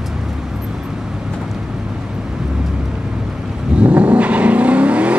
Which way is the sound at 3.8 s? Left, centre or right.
Right.